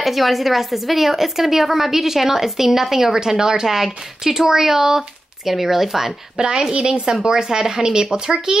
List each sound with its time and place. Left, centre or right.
0.0 s a woman's voice: centre; by 8.5 s right